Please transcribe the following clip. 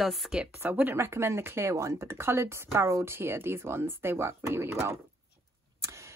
Does skip, so I wouldn't recommend the clear one, but the coloured barreled here, these ones, they work really, really well.